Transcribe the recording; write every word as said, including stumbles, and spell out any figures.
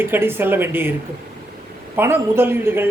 அடிக்கடி செல்ல வேண்டியிருக்கும். பண முதலீடுகள்.